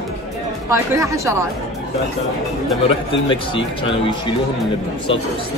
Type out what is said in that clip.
هاي كلها حشرات. لما رحت للمكسيك كانوا يشيلوهم من الصلصه.